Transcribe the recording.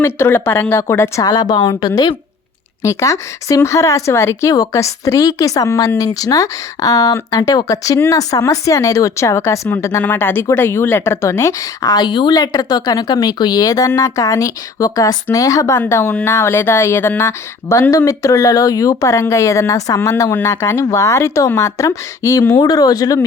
మిత్రుల పరంగా కూడా చాలా బాగుంటుంది. ఇక సింహరాశి వారికి ఒక స్త్రీకి సంబంధించిన అంటే ఒక చిన్న సమస్య అనేది వచ్చే అవకాశం ఉంటుందన్నమాట. అది కూడా యూ లెటర్తోనే. ఆ యూ లెటర్తో కనుక మీకు ఏదన్నా కానీ ఒక స్నేహ బంధం ఉన్నా లేదా ఏదన్నా బంధుమిత్రులలో యూ పరంగా ఏదన్నా సంబంధం ఉన్నా కానీ వారితో మాత్రం ఈ 3 రోజులు.